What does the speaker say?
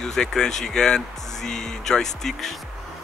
Os ecrãs gigantes e joysticks.